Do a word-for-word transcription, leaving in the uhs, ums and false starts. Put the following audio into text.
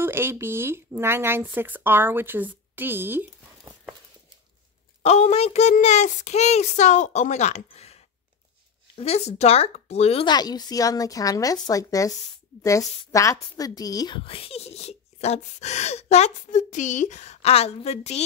A B nine nine six R, which is D. Oh my goodness. Okay, so, oh my God. This dark blue that you see on the canvas, like this, this, that's the D. that's, that's the D. Uh, the D.